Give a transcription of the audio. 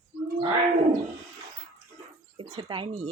เป็นสไตล์นี้